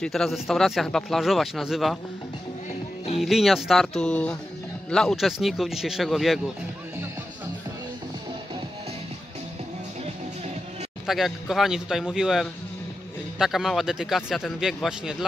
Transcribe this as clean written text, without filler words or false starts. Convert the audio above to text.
Czyli teraz restauracja chyba plażowa się nazywa. I linia startu dla uczestników dzisiejszego biegu. Tak jak, kochani, tutaj mówiłem, taka mała dedykacja ten bieg właśnie dla